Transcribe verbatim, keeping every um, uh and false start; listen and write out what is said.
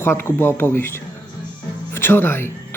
Ochładku była opowieść. Wczoraj.